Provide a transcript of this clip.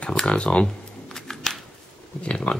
Cover goes on again like